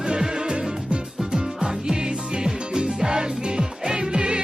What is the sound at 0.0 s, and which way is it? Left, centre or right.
Music, right.